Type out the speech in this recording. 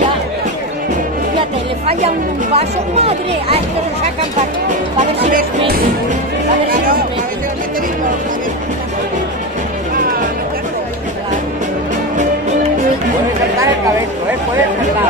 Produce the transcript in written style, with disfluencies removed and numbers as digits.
Fíjate, le falla un paso. Madre, a esto lo sacan para ver si los meten. A ver si los meten. Puede saltar el cabezo, ¿eh? Puede saltar.